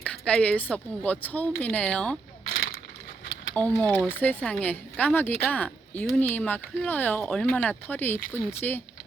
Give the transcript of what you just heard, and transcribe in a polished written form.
가까이에서 본 거 처음이네요. 어머 세상에, 까마귀가 윤이 막 흘러요. 얼마나 털이 이쁜지.